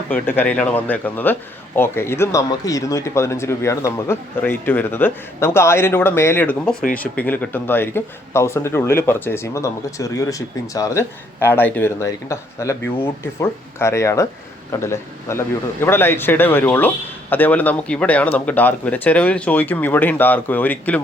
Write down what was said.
പേട്ടുകരയിലാണ് വന്നേക്കുന്നത്. ഓക്കെ, ഇതും നമുക്ക് 215 രൂപയാണ് നമുക്ക് റേറ്റ് വരുന്നത്. നമുക്ക് 1000 രൂപയുടെ മേലെ എടുക്കുമ്പോൾ ഫ്രീ ഷിപ്പിങ്ങിൽ കിട്ടുന്നതായിരിക്കും. 1000-ന്റെ ഉള്ളിൽ പർച്ചേസ് ചെയ്യുമ്പോൾ നമുക്ക് ചെറിയൊരു ഷിപ്പിംഗ് ചാർജ് ആഡായിട്ട് വരുന്നതായിരിക്കും കേട്ടോ. നല്ല ബ്യൂട്ടിഫുൾ കരയാണ്, കണ്ടില്ലേ? നല്ല ബ്യൂട്ടിഫുൾ. ഇവിടെ ലൈറ്റ് ഷെയ്ഡേ വരുള്ളൂ. അതേപോലെ നമുക്ക് ഇവിടെയാണ് നമുക്ക് ഡാർക്ക് വരിക. ചിലവർ ചോദിക്കും ഇവിടെയും ഡാർക്ക് വരും. ഒരിക്കലും.